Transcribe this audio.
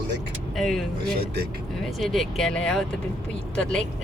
เล็ก เออ ไม่ใช่เด็ก ไม่ใช่เด็กแก่แล้ว แต่เป็นผู้หญิงตัวเล็ก